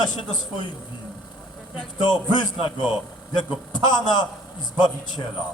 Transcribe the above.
Się do swoich win i kto wyzna Go jako Pana i Zbawiciela.